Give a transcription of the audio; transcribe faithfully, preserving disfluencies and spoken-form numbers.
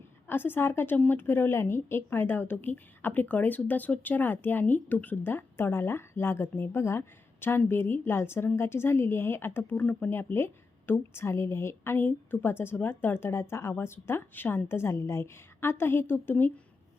असं सारखा चम्मच फिरवल्याने एक फायदा होतो की आपली कढईसुद्धा स्वच्छ राहते आणि तूपसुद्धा तळाला लागत नाही. बघा, छान बेरी लालसर रंगाची झालेली आहे. आता पूर्णपणे आपले तूप झालेले आहे आणि तुपाचा सर्व तडतडाचा आवाजसुद्धा शांत झालेला आहे. आता हे तूप तुम्ही